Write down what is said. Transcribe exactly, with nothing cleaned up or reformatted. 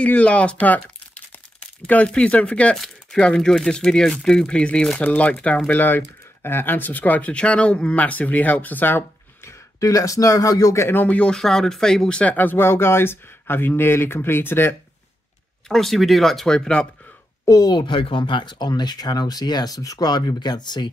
Last pack. Guys, please don't forget, if you have enjoyed this video, do please leave us a like down below uh, and subscribe to the channel. Massively helps us out. Do let us know how you're getting on with your Shrouded Fable set as well, guys. Have you nearly completed it? Obviously, we do like to open up all Pokemon packs on this channel. So yeah, subscribe, you'll be able to see